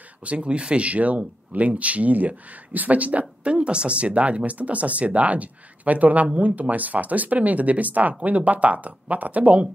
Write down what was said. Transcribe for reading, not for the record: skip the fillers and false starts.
Você incluir feijão, lentilha, isso vai te dar tanta saciedade, mas tanta saciedade, que vai tornar muito mais fácil. Então experimenta, de repente você está comendo batata. Batata é bom.